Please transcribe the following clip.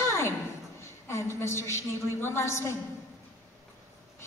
Time. And Mr. Schneebly, one last thing.